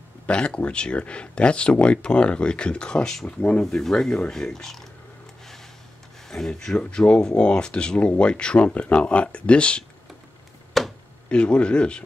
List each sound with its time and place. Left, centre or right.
0.3 s speech: centre
3.6 s speech: centre
6.2 s speech: centre
10.8 s a sound: centre
11.2 s speech: centre